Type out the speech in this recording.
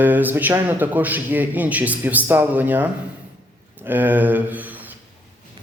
Звичайно, також є інші співставлення.